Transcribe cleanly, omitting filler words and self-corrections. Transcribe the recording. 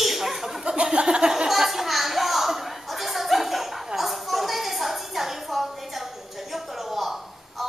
好掛住行喎，我隻手指停，我放低隻手指就要放，你就唔准喐噶咯喎。